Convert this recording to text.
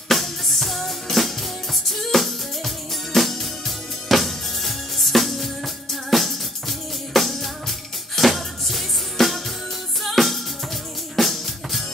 And the sun begins to fade. Still enough time to figure out how to chase my blues away.